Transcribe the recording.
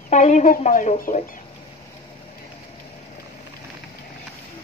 Palihog mangluhod.